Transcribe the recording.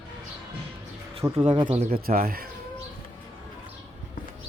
ছোট জায়গা তো অনেকে চায়।